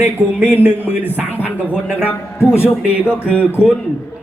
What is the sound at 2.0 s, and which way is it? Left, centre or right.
Speech, left.